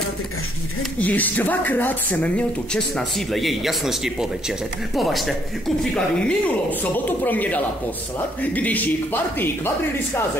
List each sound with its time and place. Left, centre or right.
0.9 s a man's voice: centre